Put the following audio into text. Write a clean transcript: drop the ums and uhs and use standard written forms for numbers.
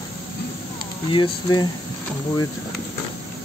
Если будет.